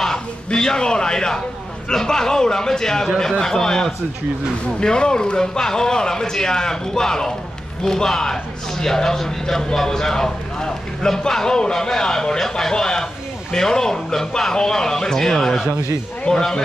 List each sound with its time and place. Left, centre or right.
0.0 s a man's voice: centre